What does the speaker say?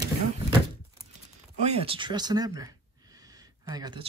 Oh yeah, it's a Trestan Ebner. I got this.